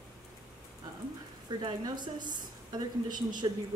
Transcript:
For diagnosis, other conditions should be